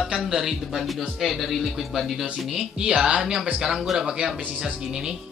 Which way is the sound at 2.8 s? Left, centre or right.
Right.